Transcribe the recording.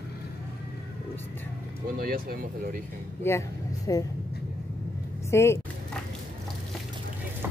Listo. Bueno, ya sabemos el origen. Ya, sí. Sí.